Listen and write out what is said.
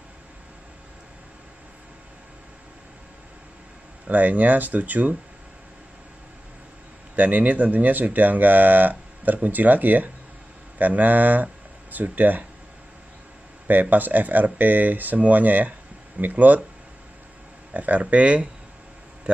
Lainnya setuju. Dan ini tentunya sudah nggak terkunci lagi ya, karena sudah bypass FRP semuanya ya, Mi Cloud, FRP.